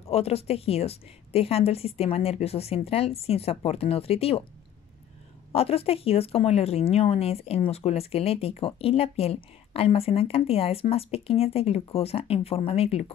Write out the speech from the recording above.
Otros tejidos, dejando el sistema nervioso central sin su aporte nutritivo. Otros tejidos como los riñones, el músculo esquelético y la piel almacenan cantidades más pequeñas de glucosa en forma de glucógeno.